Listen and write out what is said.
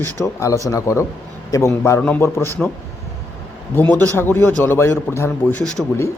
আলোচনা করো। এবং 12 নম্বর প্রশ্ন, ভূমধ্যসাগরীয় জলবায়ুর প্রধান বৈশিষ্ট্যগুলি।